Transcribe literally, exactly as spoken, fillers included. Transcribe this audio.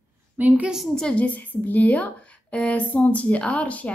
ما يمكنش انت تجي تحسب ليا centiare شي.